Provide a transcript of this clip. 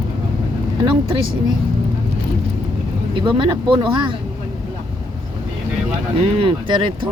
Anong trees ini? Iba man ang puno, ha? Territory.